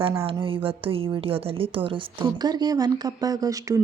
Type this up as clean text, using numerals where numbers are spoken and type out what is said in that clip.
ನಾನು ಇವತ್ತು ಈ ವಿಡಿಯೋದಲ್ಲಿ ತೋರಿಸ್ತೀನಿ. ಕುಕ್ಕರ್ಗೆ 1 ಕಪ್ ಆಗೋಷ್ಟು.